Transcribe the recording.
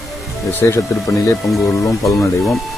விசேஷ திருப்பணியிலே பங்கு கொள்வோம், பலனடைவோம்.